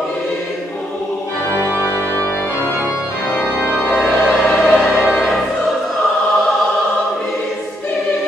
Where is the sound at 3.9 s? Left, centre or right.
Centre.